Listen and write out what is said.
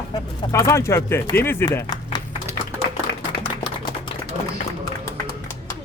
Kazan Köfte Denizli'de.